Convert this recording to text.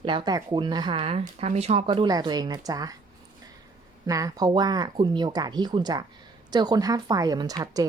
แล้วแต่คุณนะคะถ้าไม่ชอบก็ดูแลตัวเองนะจ๊ะ นะ เพราะว่าคุณมีโอกาสที่คุณจะเจอคนธาตุไฟอ่ะมันชัดเจน